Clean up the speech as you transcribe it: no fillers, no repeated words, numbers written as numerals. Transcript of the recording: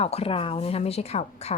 ข่าวคราวนะคะไม่ใช่ข่าว